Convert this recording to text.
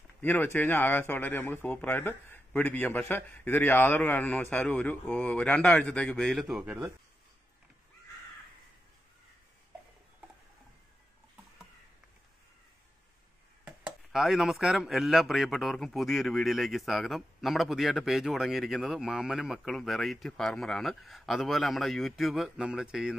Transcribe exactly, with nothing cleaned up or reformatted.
ഇങ്ങനെ വെച്ച് കഴിഞ്ഞാൽ ആകാശവെള്ളരി നമുക്ക് സൂപ്പറായിട്ട് പിടിപ്പിക്കാം. പക്ഷേ ഇതൊരു യാതൊരു കാരണവശാലും ഒരു രണ്ടാഴ്ചത്തേക്ക് വെയിലത്ത് വെക്കരുത്. ഹായ്, നമസ്കാരം എല്ലാ പ്രിയപ്പെട്ടവർക്കും പുതിയൊരു വീഡിയോയിലേക്ക് സ്വാഗതം. നമ്മുടെ പുതിയതായിട്ട് പേജ് തുടങ്ങിയിരിക്കുന്നത് മാമനും മക്കളും വെറൈറ്റി ഫാർമറാണ്. അതുപോലെ നമ്മുടെ യൂട്യൂബ് നമ്മൾ ചെയ്യുന്ന